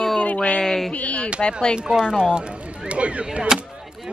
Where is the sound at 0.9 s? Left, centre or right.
Left.